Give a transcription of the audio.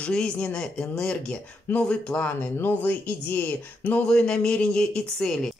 Жизненная энергия, новые планы, новые идеи, новые намерения и цели.